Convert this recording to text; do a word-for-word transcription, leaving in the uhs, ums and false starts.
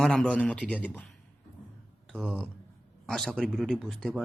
আমরা অনুমতি দিয়ে দিব। তো আশা করি ভিডিওটি বুঝতে পার।